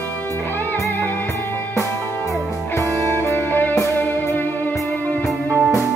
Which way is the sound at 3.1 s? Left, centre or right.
Left.